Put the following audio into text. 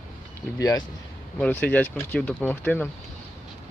Люб'язні. Може, цей дядько хотів допомогти нам?